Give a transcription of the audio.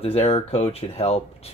This error code should help.